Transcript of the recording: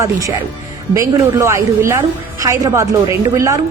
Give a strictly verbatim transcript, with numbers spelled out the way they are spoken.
సంపాదించారు. బెంగళూరులో ఐదు విల్లాలు, హైదరాబాద్లో రెండు విల్లాలు.